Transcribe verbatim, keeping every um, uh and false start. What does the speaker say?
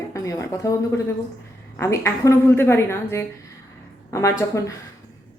আমি আমার কথা বন্ধ করে দেবো। আমি এখনও ভুলতে পারি না যে আমার যখন।